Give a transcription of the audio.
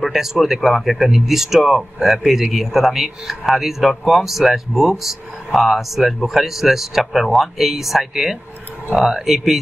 Test করে দেখলাম আর কি একটা নির্দিষ্ট পেজে গিয়ে, অর্থাৎ আমি hadith.com/books/bukhari/chapter 1 এই সাইটে এই পেজে।